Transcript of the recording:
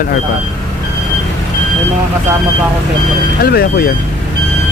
1 hour pa. May mga kasama pa ako siyempre. Ano ba yan, kuya?